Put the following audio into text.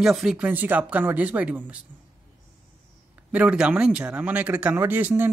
Of ఫ్రీక్వెన్సీకి up convert చేసి బయటికి పంపిస్తుంది. మీరు ఒకటి గమనించారా, మనం ఇక్కడ కన్వర్ట్ చేసింది?